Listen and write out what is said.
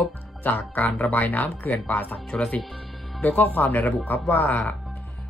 จากการระบายน้ำเขื่อนป่าสักชลสิทธิ์โดยข้อความในระบุครับว่า